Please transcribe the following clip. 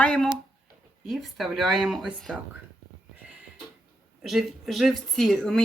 І вставляємо ось так. Живці.